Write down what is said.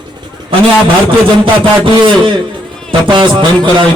અને આ ભારતીય જનતા પાર્ટીએ તપાસ બંધ કરાવી.